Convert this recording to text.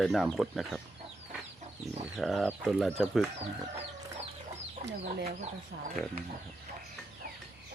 น้ำหดนะครับ นี่ครับต้นราชพฤกษ์นะครับ เดี๋ยวมาแล้วก็จะสาว แค่นี้นะครับ